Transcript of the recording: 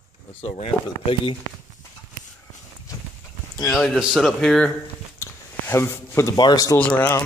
This little ramp for the piggy. You know, you just sit up here, have put the bar stools around.